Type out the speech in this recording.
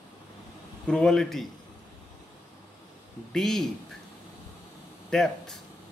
Cruelty, deep, depth.